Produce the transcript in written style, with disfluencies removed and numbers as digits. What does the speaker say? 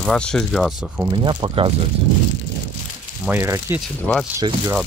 26 градусов у меня показывает. В моей ракете 26 градусов.